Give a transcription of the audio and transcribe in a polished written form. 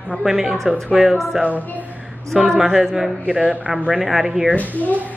My appointment until 12, so as soon as my husband get up, I'm running out of here.